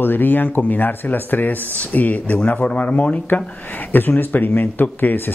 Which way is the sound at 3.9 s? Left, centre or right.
Left.